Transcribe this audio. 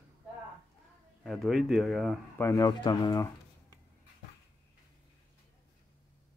É doideira, galera. Painel aqui também, ó.